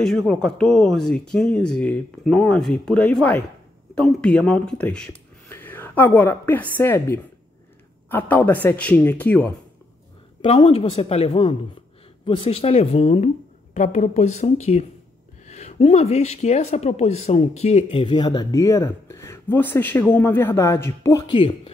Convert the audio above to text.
3,14, 15, 9, por aí vai. Então, π é maior do que 3. Agora, percebe a tal da setinha aqui, ó. Para onde você está levando? Você está levando para a proposição Q. Uma vez que essa proposição Q é verdadeira, você chegou a uma verdade. Por quê?